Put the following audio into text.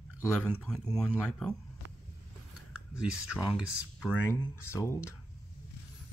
11.1 LiPo. The strongest spring sold.